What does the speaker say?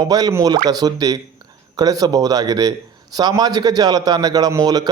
Mobile ಮೂಲಕ ಸುದ್ದಿ ಕಳಿಸಬಹುದಾಗಿದೆ. ಸಾಮಾಜಿಕ ಜಾಲತಾಣಗಳ ಮೂಲಕ.